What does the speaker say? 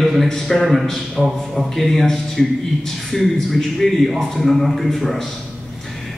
Of an experiment of getting us to eat foods which really often are not good for us.